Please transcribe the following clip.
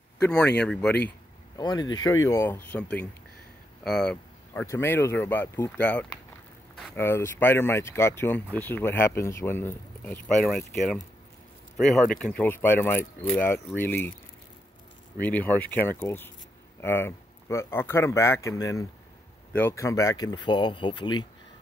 Good morning, everybody. I wanted to show you all something. Our tomatoes are about pooped out. The spider mites got to them. This is what happens when the spider mites get them. Very hard to control spider mite without really, really harsh chemicals. But I'll cut them back and then they'll come back in the fall, hopefully.